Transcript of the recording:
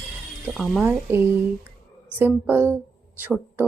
তো আমার এই সিম্পল ছোট্ট।